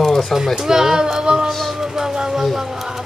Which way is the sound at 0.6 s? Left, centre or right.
Centre.